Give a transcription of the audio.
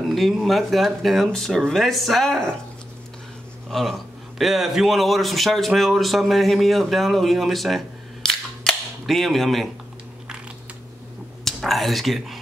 Need my goddamn cerveza. Hold on. Yeah, if you want to order some shirts, man, order something, man, hit me up down low, you know what I'm saying? DM me, I mean. All right, let's get it.